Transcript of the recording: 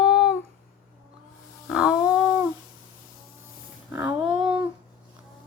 아옹. 아옹.